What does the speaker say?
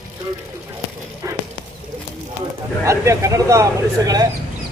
ಆತ್ಮೀಯ ಕನ್ನಡದ ಮನುಷ್ಯಗಳೇ.